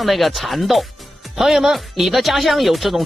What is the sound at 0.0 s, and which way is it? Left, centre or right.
Speech, centre.